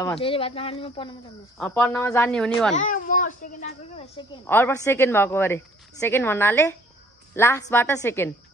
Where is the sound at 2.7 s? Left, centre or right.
Left.